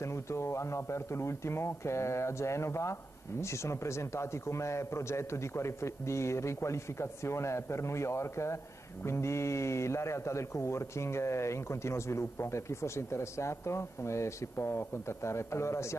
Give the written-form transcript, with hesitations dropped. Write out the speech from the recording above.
Hanno aperto l'ultimo che è a Genova, si sono presentati come progetto di riqualificazione per New York, quindi la realtà del coworking è in continuo sviluppo. Per chi fosse interessato, come si può contattare? Allora,